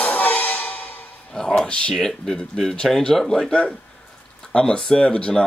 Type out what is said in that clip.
Oh shit, did it change up like that? I'm a savage and I